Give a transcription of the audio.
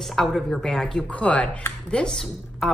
Out of your bag, you could. This